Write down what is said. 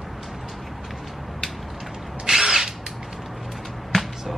So,